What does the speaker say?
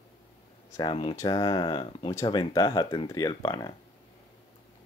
O sea, mucha, mucha ventaja tendría el pana.